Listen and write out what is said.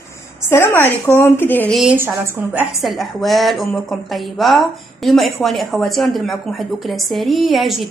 السلام عليكم، كي دايرين؟ ان شاء الله تكونوا بأحسن الأحوال، أموركم طيبة. اليوم اخواني اخواتي غندير معكم واحد الأكلة سريعة جدا.